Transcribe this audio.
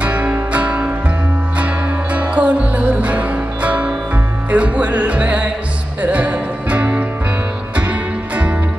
Con la aurora que vuelve a esperar.